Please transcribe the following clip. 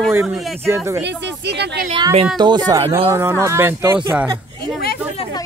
Y siento que Necesita que le hagan ventosa, no, no, no, no, ventosa. Una ventosa.